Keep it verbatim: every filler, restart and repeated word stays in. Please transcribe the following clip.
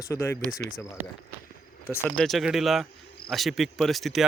सुद्धा एक भेसळीचा भाग आहे. तर सध्याच्या घडीला अशी पीक परिस्थिती.